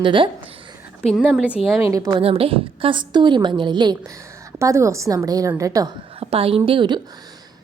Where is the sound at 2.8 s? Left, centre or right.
Right.